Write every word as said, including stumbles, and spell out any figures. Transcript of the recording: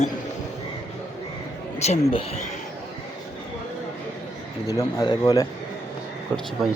ചെമ്പ്. ഇതിലും അതേപോലെ കുറച്ച് പൈസ.